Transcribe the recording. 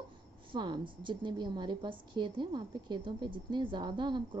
farms. जितने भी हमारे पास खेत हैं, वहाँ पे खेतों पे जितने ज़्यादा हम।